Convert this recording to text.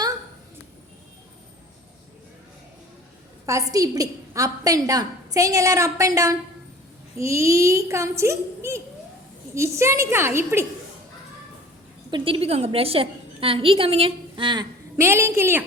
First இப்படி up and down செய்யுங்க எல்லாரும். Up and down. ஈ காமிச்சி ஈ. இஷானிகா இப்படி இப்படி திருப்பிக்கோங்க ப்ரஷ்ஷை. ஈ காமிங்க. மேலேயும் கீழேயும்.